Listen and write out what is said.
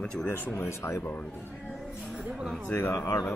们酒店送的茶叶包这个，这个200。